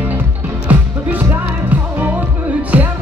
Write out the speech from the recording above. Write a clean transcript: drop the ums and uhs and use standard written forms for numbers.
Побеждает холодную.